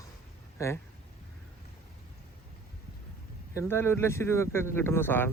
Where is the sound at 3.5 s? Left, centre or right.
Centre.